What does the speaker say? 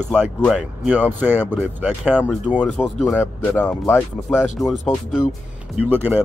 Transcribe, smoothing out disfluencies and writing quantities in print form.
It's like gray, you know what I'm saying? But if that camera is doing what it's supposed to do and that light from the flash is doing what it's supposed to do, you're looking at